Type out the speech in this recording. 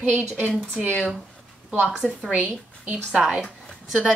Page into blocks of 3 each side so that